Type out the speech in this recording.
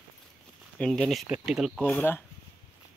Indian spectacle cobra.